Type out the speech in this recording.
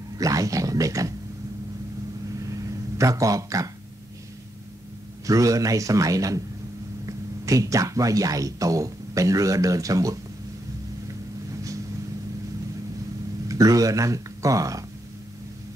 หลายแห่งด้วยกัน ประกอบกับ เรือในสมัยนั้น ที่จัดว่าใหญ่โตเป็นเรือเดินสมุทร เรือนั้นก็